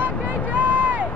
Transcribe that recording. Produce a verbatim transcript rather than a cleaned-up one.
K J!